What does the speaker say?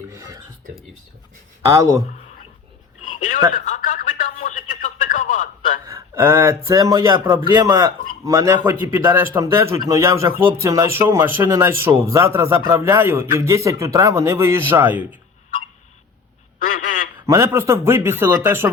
Чистив і все. Алло. Леша, а как вы там можете состыковаться? Це моя проблема. Мене хоч і під арештом держать, але я вже хлопців знайшов, машини знайшов. Завтра заправляю, і в 10 утра вони виїжджають. Мене просто вибісило те, що